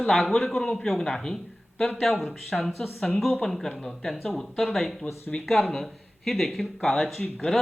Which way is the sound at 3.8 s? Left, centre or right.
Centre.